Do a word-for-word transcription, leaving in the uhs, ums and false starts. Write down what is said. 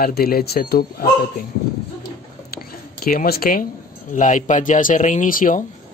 Delete Setup App. Aquí vemos que la iPad ya se reinició.